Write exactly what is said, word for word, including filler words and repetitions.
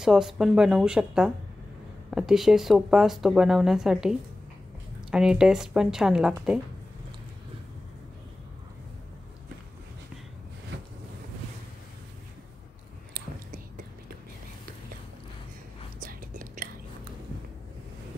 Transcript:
Sauce पण बनवू शकता. अतिशय सोपा असतो बनवण्यासाठी आणि टेस्ट पण छान लागते.